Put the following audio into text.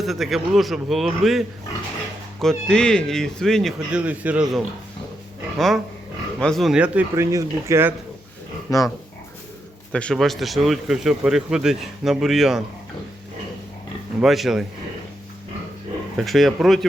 Це таке було, щоб голуби, коти і свині ходили всі разом. А? Мазун, я тобі приніс букет. На. Так що, бачите, Шелудько все переходить на бур'ян. Бачили? Так що я проти.